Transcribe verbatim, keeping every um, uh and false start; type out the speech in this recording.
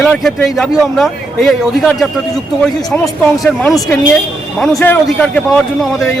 জেলার ক্ষেত্রে এই দাবিও আমরা এই অধিকার যাত্রাতে যুক্ত করেছি। সমস্ত অংশের মানুষকে নিয়ে মানুষের অধিকারকে পাওয়ার জন্য আমাদের এই।